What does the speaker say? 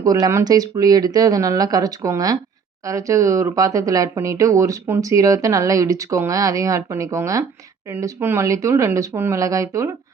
ஒரு lemon size புளி எடுத்து அதை நல்லா கரைச்சிக்கோங்க. கரைச்சி அது ஒரு பாத்திரத்தில் ஆட் பண்ணிவிட்டு ஒரு ஸ்பூன் சீரகத்தை நல்லா இடிச்சுக்கோங்க, அதையும் ஆட் பண்ணிக்கோங்க. 2 ஸ்பூன் மல்லித்தூள், 2 ஸ்பூன் மிளகாய்த்தூள்.